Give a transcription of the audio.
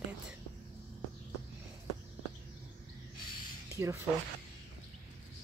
It. Beautiful.